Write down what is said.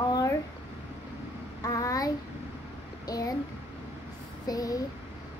R I N C.